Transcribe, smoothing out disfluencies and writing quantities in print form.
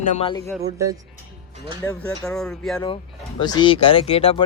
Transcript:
માલિક road touch મંડપ છે કરોડ રૂપિયાનો. પછી ઘરે ક્રેટા.